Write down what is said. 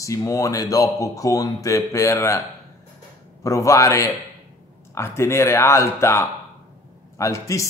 Simone dopo Conte per provare a tenere alta, altissima.